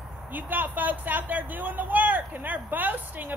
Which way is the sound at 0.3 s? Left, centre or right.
Right.